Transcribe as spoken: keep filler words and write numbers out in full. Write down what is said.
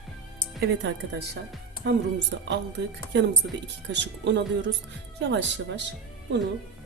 Evet arkadaşlar, hamurumuzu aldık. Yanımıza da iki kaşık un alıyoruz. Yavaş yavaş bunu